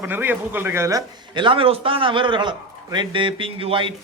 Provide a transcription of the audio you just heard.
நிறைய பூக்கள் இருக்கு. அதுல எல்லாமே ரோஸ் தான். நான் வேற ஒரு colour, red, pink, white.